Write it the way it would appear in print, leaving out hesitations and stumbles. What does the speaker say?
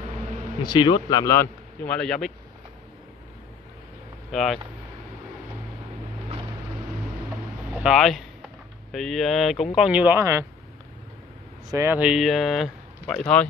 Sirius làm lên chứ không phải là Zabic. Rồi. Rồi thì cũng có nhiêu đó hả. Xe thì vậy thôi.